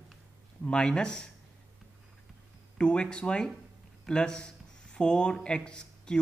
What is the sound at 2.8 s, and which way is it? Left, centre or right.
A man's voice, centre.